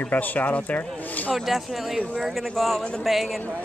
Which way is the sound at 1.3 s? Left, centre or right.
Centre.